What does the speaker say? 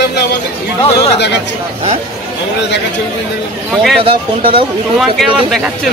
ফোনটা দাও, ফোনটা দাও, তোমাকে আবার দেখাচ্ছে।